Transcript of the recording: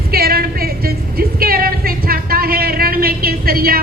जिसके रण से छाता है रण में केसरिया।